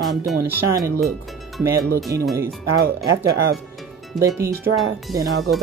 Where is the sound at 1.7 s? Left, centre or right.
Right.